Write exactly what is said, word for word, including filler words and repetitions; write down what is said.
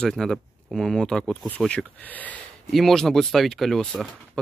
Надо, по-моему, вот так вот кусочек. И можно будет ставить колеса.